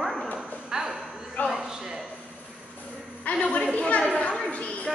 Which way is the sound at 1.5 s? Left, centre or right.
Centre.